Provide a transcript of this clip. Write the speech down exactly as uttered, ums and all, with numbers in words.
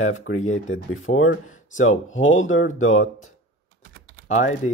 Have created before. So holder dot I D.